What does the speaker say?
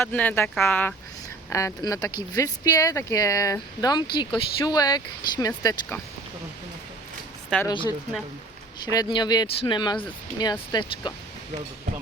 Ładne, taka na takiej wyspie, takie domki, kościółek, jakieś miasteczko. Starożytne, średniowieczne miasteczko.